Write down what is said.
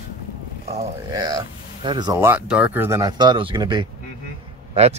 Oh yeah, that is a lot darker than I thought it was going to be. That's